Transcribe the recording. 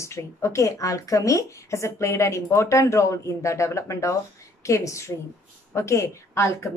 Okay, alchemy has played an important role in the development of chemistry. Okay, alchemy.